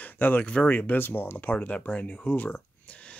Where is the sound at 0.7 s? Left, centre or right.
Left.